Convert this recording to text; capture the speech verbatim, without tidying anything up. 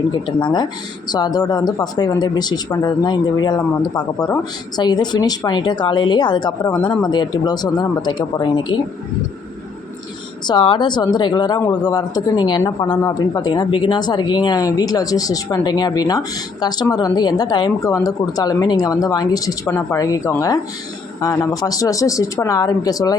கேட்டிருந்தாங்க. ஸோ அதோட வந்து பஃப் கை வந்து எப்படி ஸ்டிச் பண்ணுறதுன்னு தான் இந்த வீடியோவில் நம்ம வந்து பார்க்க போகிறோம். ஸோ இதை ஃபினிஷ் பண்ணிவிட்டு காலையிலேயே அதுக்கப்புறம் வந்து நம்ம அந்த எட்டு ப்ளவுஸ் வந்து நம்ம தைக்க போகிறோம் இன்றைக்கி. ஸோ ஆர்டர்ஸ் வந்து ரெகுலராக உங்களுக்கு வரத்துக்கு நீங்கள் என்ன பண்ணணும் அப்படின்னு பார்த்தீங்கன்னா, பிகினர்ஸாக இருக்கீங்க, வீட்டில் வச்சு ஸ்டிச் பண்ணுறீங்க அப்படின்னா கஸ்டமர் வந்து எந்த டைமுக்கு வந்து கொடுத்தாலுமே நீங்கள் வந்து வாங்கி ஸ்டிச் பண்ண பழகிக்கோங்க. நம்ம first first stitch பண்ண ஆரம்பிக்க சொல்ல.